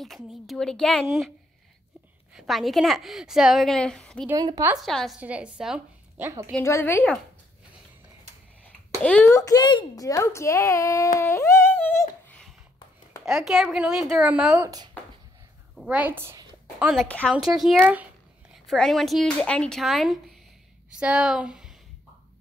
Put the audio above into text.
Make me do it again. Fine, you can have. So we're gonna be doing the pause challenge today. So yeah, hope you enjoy the video. Okay. Okay, we're gonna leave the remote right on the counter here for anyone to use at any time. So.